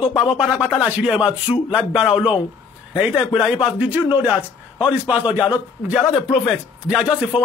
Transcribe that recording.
Tó pamọ́ pátápátá làṣírí ẹ̀ máa tú lágbára Ọlọ́run. Ẹ̀yin tẹ́ ń pera yín pastor, did you know that all these pastors, they are not a prophet, they are just a former.